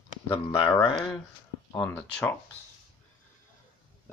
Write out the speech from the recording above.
The marrow on the chops.